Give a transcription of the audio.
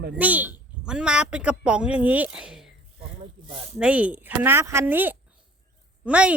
นี่ มันมาเป็นกระป๋องอย่างนี้ ป๋องไม่กี่บาท นี่คะน้าพันธุ์นี้ นี่